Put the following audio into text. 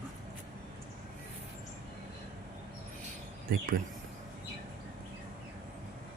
দেখবেন।